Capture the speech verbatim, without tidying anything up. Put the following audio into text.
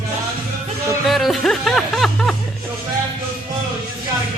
Попереду. Go fast, go slow. You just gotta go.